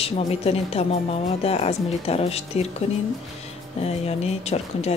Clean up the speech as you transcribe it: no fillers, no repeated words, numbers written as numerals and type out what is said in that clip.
شما می‌تونین تمام مواد از مولی تراش تیر کنین، یعنی چهارکنجه.